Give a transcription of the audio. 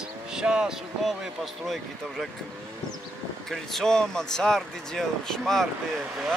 Сейчас вот новые постройки, там уже крыльцо, мансарды делают, шмарды.